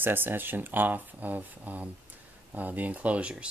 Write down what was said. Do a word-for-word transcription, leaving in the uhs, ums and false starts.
Excess etchant off of um, uh, the enclosures.